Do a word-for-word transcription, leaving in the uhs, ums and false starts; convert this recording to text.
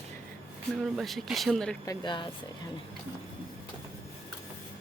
আমার বাসায় কি সুন্দর একটা গাছ এখানে।